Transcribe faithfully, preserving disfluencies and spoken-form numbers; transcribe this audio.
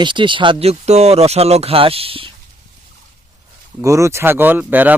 মিষ্টি স্বাদযুক্ত রসালো ঘাস গরু, ছাগল, ভেড়া।